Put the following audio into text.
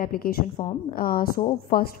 Application form. So first